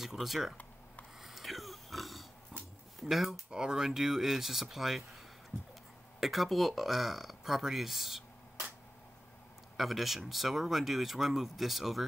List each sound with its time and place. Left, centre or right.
0.0 s speech: centre
1.2 s pig: centre
2.5 s a sound: centre
3.0 s speech: centre
3.4 s speech: centre
5.5 s a sound: right
6.1 s speech: centre
9.8 s speech: centre